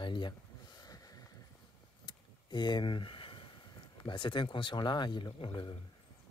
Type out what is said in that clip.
Un lien. Et cet inconscient-là, on le.